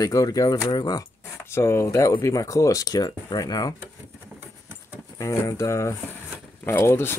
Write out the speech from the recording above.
They go together very well. So that would be my coolest kit right now. And my oldest